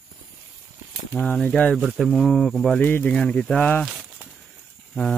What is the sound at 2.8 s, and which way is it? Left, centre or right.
Speech, left.